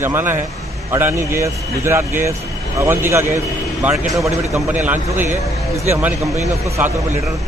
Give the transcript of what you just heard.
जमाना है। Adani gas, Gujarat gas, Avantika gas, market में बड़ी बड़ी कंपनियां लॉन्च हो गई है, इसलिए हमारी कंपनी ने उसको 7 रुपये लीटर।